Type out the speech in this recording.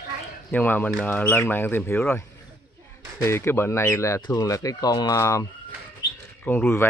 Nhưng mà mình lên mạng tìm hiểu rồi thì cái bệnh này là thường là cái con ruồi vàng.